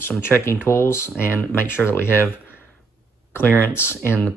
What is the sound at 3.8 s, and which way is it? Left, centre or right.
Speech, left.